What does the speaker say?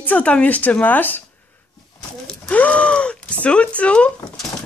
Co tam jeszcze masz? Cucu!